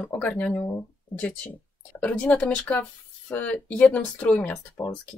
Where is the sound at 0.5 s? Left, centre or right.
Left.